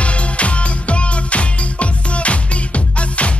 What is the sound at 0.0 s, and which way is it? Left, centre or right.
Music, left.